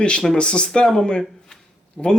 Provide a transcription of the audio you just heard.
Системами. Вони